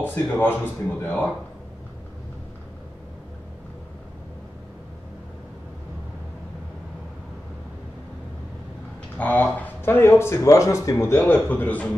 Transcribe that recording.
Opsega važnosti modela. A taj opseg važnosti modela je podrazumevao